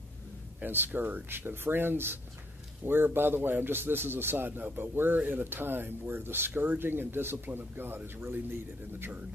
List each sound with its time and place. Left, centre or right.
0.6 s speech: right